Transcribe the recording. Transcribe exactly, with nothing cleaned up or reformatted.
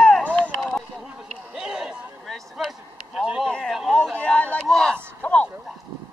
Grayson. Grayson. Oh yeah, oh yeah, I like this. Come on.